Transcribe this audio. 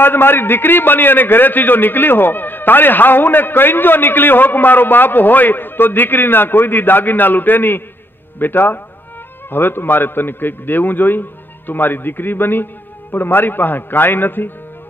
આજ મારી દીકરી બની અને ઘરેથી જો નીકળી હો, તારી હાહુને કઈ જો નીકળી હો કે મારો બાપ હોય તો દીકરીના કોઈ દી દાગીના લૂંટે નહીં. બેટા, હવે તો મારે તને કંઈક દેવું જોઈએ, તું મારી દીકરી બની, પણ મારી પાસે કાંઈ નથી.